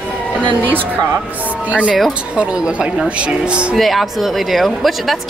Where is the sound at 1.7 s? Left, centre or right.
Right.